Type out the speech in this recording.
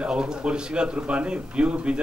अबको पोलिसीगत रूपमा नै बिउ।